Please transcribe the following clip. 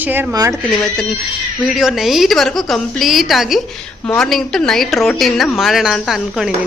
Share ಮಾಡ್ತೀನಿ ಇವತ್ತಿನ video ನೈಟ್ವರೆಗೂ ಕಂಪ್ಲೀಟಾಗಿ morning to night ರೋಟೀನ್ನ ಮಾಡೋಣ ಅಂತ ಅಂದ್ಕೊಂಡಿದ್ದೀನಿ.